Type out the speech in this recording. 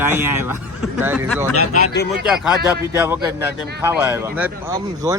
અહીંયા આવ્યા. ડાયરેક્ટ જો. ત્યાં કાઢી મૂક્યા, ખાધા પીધા વગરના તેમ ખાવા આવ્યા. નહીં, આમ જોઈને.